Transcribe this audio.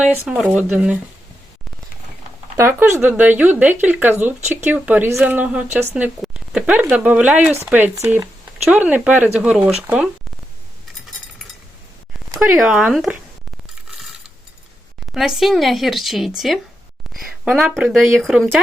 Смородини. Також додаю декілька зубчиків порізаного часнику. Тепер додаю спеції: чорний перець горошком, коріандр, насіння гірчиці. Вона придає хрумтя.